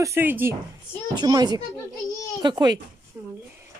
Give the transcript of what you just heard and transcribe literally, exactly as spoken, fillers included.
Все, иди. Чумазик. Какой?